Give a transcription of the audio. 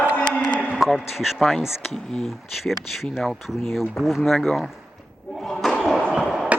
Kort hiszpański i ćwierćfinał turnieju głównego.